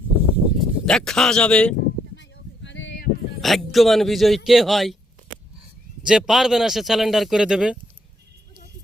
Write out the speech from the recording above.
দেখা যাবে ভাগ্যবান বিজয়ী কে হয়। যে পারবে না সে স্যালেন্ডার করে দেবে।